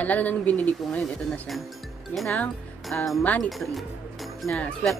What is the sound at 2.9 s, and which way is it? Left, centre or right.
Speech, centre.